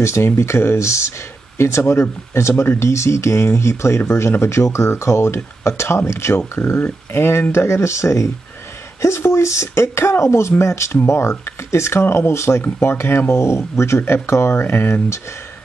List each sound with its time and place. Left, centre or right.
0.0 s speech: left
1.6 s speech: left
2.8 s speech: left